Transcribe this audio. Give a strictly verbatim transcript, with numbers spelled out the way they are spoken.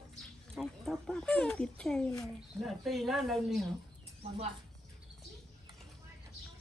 ហើយទៅបាត់ទៀតជេរឡើយ អ្នកទីណានៅនេះហ៎? មកមក។